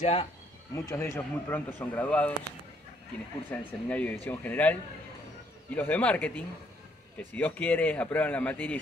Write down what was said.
Ya muchos de ellos muy pronto son graduados, quienes cursan el seminario de Dirección General, y los de marketing, que si Dios quiere aprueban la materia y